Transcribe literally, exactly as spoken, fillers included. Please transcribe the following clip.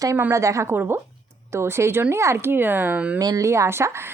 Time আমরা দেখা করব। তো সেই জন্যই আর কি মেনলি আসা।